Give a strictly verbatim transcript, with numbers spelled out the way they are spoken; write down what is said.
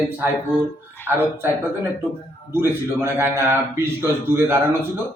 সাইফুল আরও চার পাঁচজন একটু দূরে ছিল, মানে বিশ গজ দূরে দাঁড়ানো ছিল।